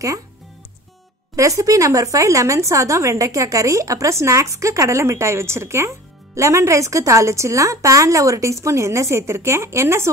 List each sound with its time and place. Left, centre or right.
1.3 s speech: right